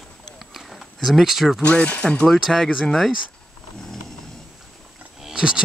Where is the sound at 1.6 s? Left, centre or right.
Left.